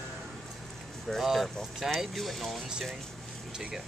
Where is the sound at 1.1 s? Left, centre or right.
Centre.